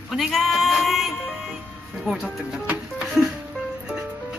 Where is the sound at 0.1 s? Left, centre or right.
Centre.